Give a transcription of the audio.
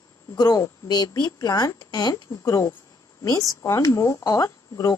Grow, baby, plant and grow means कौन move और grow.